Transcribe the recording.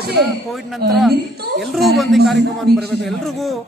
Covid ನಂತರ ಎಲ್ಲರೂ ಬಂದು ಈ ಕಾರ್ಯಕ್ರಮವನ್ನು ಬರಬೇಕು, ಎಲ್ರಿಗೂ.